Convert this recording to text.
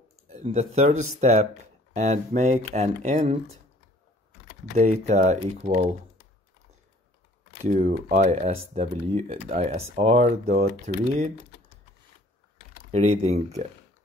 In the third step, and make an int data equal to isr dot read, reading.